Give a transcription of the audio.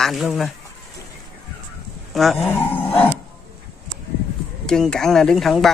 Luôn nè. Đó. Chân cẳng nè, đứng thẳng.